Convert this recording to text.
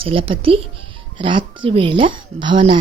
చలపతి రాత్రివేళ భవనానికి.